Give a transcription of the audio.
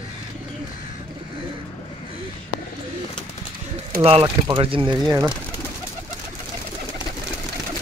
ला ला के पकड़ जिन्ने बी हैन।